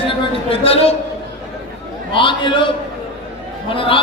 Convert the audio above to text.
పెద్దలు, మాన్యులు, మన.